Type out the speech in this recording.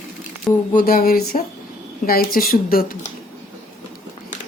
गोदावरीचं गाईचं शुद्ध तूप.